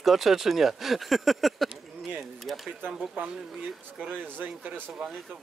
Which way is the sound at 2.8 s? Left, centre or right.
Right.